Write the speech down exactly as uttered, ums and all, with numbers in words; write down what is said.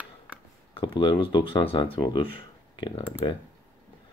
Kapılarımız doksan santim olur genelde.